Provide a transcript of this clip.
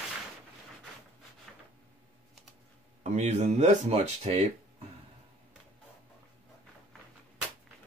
I'm using this much tape.